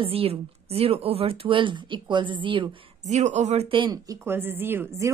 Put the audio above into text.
0. 0 over 12 equals 0. 0 over 10 equals 0. 0.